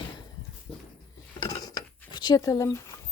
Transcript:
Вчителем.